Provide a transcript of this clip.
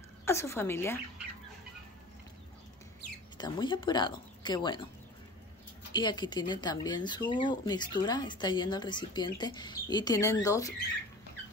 A su familia. Está muy apurado, qué bueno. Y aquí tiene también su mixtura, está lleno el recipiente y tienen dos.